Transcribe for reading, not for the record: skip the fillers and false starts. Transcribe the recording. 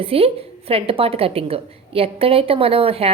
Front part cutting ఎక్కడైతే మనం